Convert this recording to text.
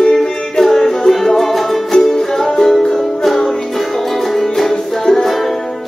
ไม่ได้มาหลอกรักของเรายังคงอยู่แสน